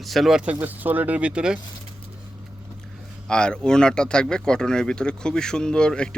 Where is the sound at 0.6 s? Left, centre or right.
Right.